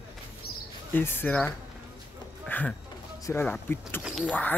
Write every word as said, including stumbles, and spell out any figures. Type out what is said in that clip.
Et c'est là, c'est là, a pris trois.